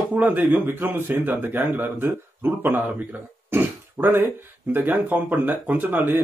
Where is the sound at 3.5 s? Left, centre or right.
Right.